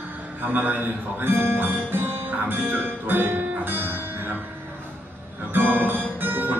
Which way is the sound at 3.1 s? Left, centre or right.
Right.